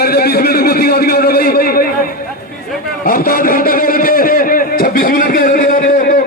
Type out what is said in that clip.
20 minute कुश्ती आदमी भाई, आप तो आध घंटा कह रहे थे, 26 मिनट कह रहे थे आप।